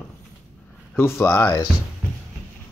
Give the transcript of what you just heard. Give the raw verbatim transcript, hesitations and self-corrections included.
Who flies?